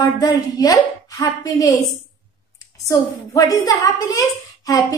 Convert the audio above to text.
The real happiness. So what is the happiness? Happiness.